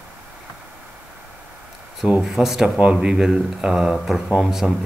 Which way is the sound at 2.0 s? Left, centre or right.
Centre.